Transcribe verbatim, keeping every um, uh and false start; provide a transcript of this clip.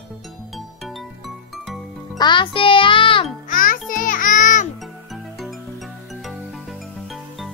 आ से आम। आ से आम।